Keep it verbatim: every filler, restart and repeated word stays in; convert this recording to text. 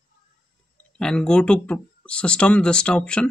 and go to system, this option.